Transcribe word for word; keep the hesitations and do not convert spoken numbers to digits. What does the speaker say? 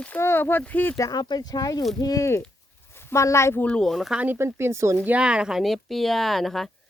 เกอร์เพื่อที่จะเอาไปใช้อยู่ที่ บ้านไร่ภูหลวงนะคะ อันนี้เป็นเปียนสวนหญ้านะคะ เนเปียนะคะ